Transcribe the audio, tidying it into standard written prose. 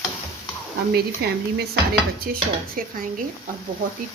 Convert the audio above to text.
अब मेरी फैमिली में सारे बच्चे शौक से खाएंगे और बहुत ही।